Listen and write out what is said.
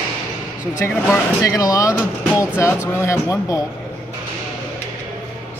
So I've taken apart, I've taken a lot of the bolts out, so we only have one bolt.